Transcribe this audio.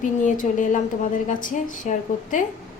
নিয়ে চলে এলাম তোমাদের কাছে শেয়ার করতে।